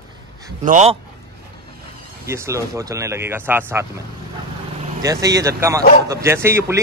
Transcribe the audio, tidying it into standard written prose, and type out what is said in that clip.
9, ये slow slow चलने लगेगा साथ साथ में। जैसे ये झटका मतलब जैसे ये पुलिंग।